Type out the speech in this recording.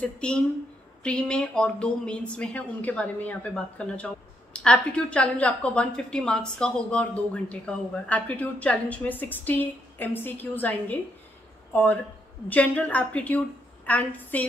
से 3 प्री में और 2 मेंस में है, उनके बारे में यहाँ पे बात करना चाहूँगी। एप्टीट्यूड चैलेंज आपका 150 मार्क्स का होगा और 2 घंटे का होगा। एप्टीट्यूड चैलेंज में 60 MCQs आएंगे और general aptitude and